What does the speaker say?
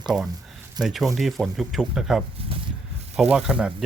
ก่อนในช่วงที่ฝนชุกๆนะครับ เพราะว่าขนาด